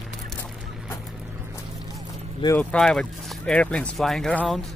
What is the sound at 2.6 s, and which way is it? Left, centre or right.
Speech, centre.